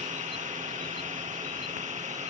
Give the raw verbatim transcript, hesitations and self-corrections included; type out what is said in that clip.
(no speech)